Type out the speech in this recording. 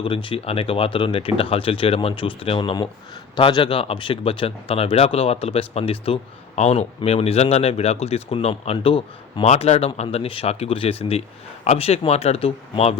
గురించి అనేక వార్తలు నెట్టింట హల్చల్ చేయడం మనం చూస్తూనే ఉన్నాము. తాజాగా అభిషేక్ బచ్చన్ తన విడాకుల వార్తలపై స్పందిస్తూ, అవును, మేము నిజంగానే విడాకులు తీసుకున్నాం అంటూ మాట్లాడడం అందరినీ షాక్కి గురిచేసింది. అభిషేక్ మాట్లాడుతూ, మా